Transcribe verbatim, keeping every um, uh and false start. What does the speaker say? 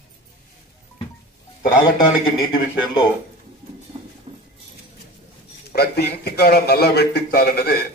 త్రాగటానికి నీటి విషయంలో ప్రతి ఇంటికాడ నల్ల పెట్టించాలన్నదే.